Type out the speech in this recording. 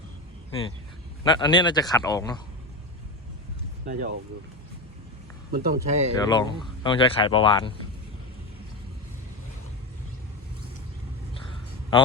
นี่นะอันนี้น่าจะขัดออกเนาะ น่าจะออกอยู่ มันต้องใช้ เดี๋ยวลองต้องใช้ไข่ประวาน